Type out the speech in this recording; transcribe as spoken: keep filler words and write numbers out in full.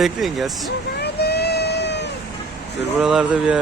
Bekleyin gelsin. Dur, buralarda bir yer.